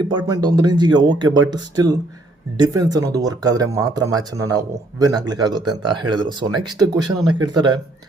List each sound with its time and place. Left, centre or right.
0.0 s speech: centre